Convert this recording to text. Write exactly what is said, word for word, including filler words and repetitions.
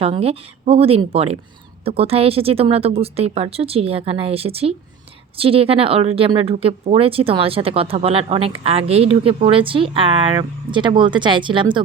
সঙ্গে বহুদিন পরে। তো কোথায় এসেছি তোমরা তো বুঝতেই পারছো, চিড়িয়াখানায় এসেছি। চিড়িয়াখানায় অলরেডি আমরা ঢুকে পড়েছি, তোমাদের সাথে কথা বলার অনেক আগেই ঢুকে পড়েছি। আর যেটা বলতে চাইছিলাম তো।